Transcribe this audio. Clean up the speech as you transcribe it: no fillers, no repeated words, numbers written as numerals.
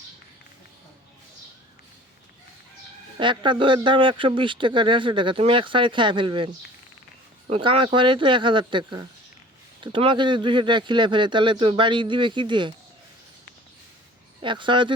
একটা দইয়ের দাম 120 টাকা, 150 টাকা, তুমি এক সাইড খেয়ে ফেলবেন। ওই কামাই করে তো 1000 টাকা। তো তোমাকে যদি 200 টাকা খিলে ফেলে তাহলে তো বাড়ি দিবে কি দিয়ে? এক সাড়ে।